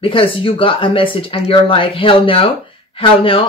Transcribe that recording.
Because you got a message and you're like, hell no, hell no.